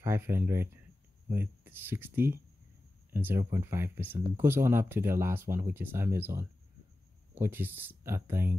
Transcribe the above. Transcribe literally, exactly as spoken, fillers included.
five hundred with sixty and zero point five percent. It goes on up to the last one, which is Amazon, which is I think.